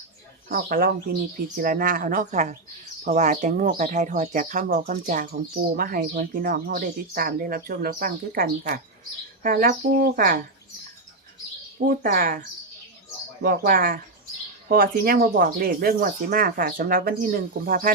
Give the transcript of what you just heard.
เฮาก็ลองพินิจพิจารณาเอาเนาะค่ะ เพราะว่าแตงโมก็ถ่ายทอดจากคำเว้าคำจาของปู่มาให้พ่อพี่น้องเฮาได้ติดตามได้รับชมรับฟังคือกันค่ะ ค่ะ แล้วปู่ค่ะ ปู่ตา บอกว่าพ่อสิยังบ่บอกเลขเรื่องงวดสิมาค่ะ สำหรับวันที่ 1 กุมภาพันธ์